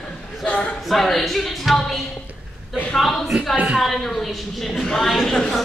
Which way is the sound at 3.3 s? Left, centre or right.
Centre.